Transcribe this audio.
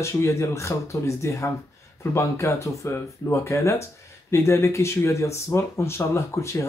شوية ديال الخلط والازدحام في البنكات وفي الوكالات، لذلك شوية ديال الصبر وان شاء الله كلشي.